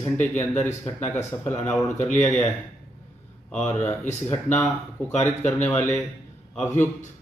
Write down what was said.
घंटे के अंदर इस घटना का सफल अनावरण कर लिया गया है और इस घटना को कारित करने वाले अभियुक्त।